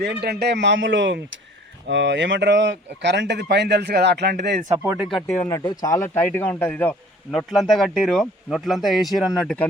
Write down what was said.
ఏంటంటే మామూలు ఏమంటారు కరెంట్ పైన తెలుసు కదా, అట్లాంటిదే సపోర్టింగ్ కట్టిరు అన్నట్టు. చాలా టైట్గా ఉంటుంది. ఇదో నొట్లంతా కట్టిరు, నొట్లంతా వేసిరు అన్నట్టు.